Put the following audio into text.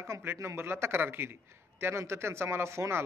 Complaint नंबरला तक्रार केली. त्यानंतर त्यांचा मला फोन आला.